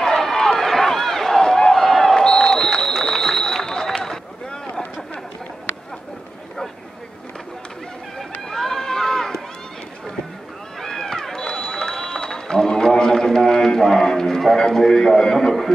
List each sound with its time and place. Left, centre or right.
0.2 s run: centre
2.2 s run: left
8.2 s run: centre
10.8 s run: centre
14.5 s a sound: centre